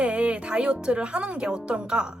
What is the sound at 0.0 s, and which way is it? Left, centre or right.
Speech, right.